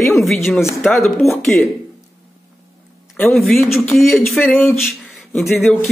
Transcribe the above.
É um vídeo inusitado porque é um vídeo que é diferente, entendeu?